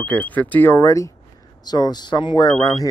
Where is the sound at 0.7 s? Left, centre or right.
Left.